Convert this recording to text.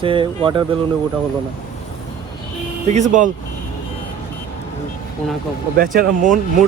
Water বেলুনে ওঠা হলো না। তুই কিছু বল। বেচারা মন মুড।